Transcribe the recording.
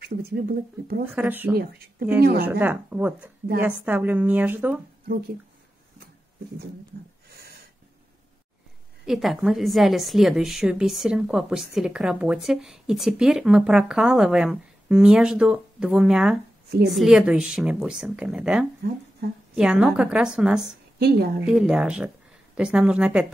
Чтобы тебе было просто Хорошо. Легче. Ты поняла, я вижу, да? Да, вот. Да. Я ставлю между. Руки переделать надо. Итак, мы взяли следующую бисеринку, опустили к работе, и теперь мы прокалываем между двумя следующими бусинками, да? Да. И оно как раз у нас и ляжет. И ляжет. То есть нам нужно опять